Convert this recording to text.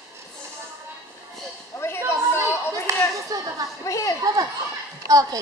Over here, Baba. No, over here. This way, Baba. Over here. Baba. Okay.